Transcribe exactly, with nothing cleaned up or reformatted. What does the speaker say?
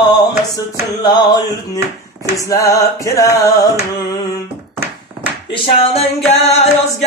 Onasi tillo yurtni ko'zlab kelar. Peshonangga yozgan.